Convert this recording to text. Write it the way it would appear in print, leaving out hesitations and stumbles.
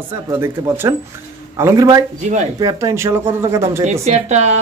আছে, আপনারা দেখতে পাচ্ছেন। আলমগীর ভাই, জি ভাই, পেয়ারটা ইনশাআল্লাহ কত টাকা দাম চাইতেছেন? এই পেয়ারটা।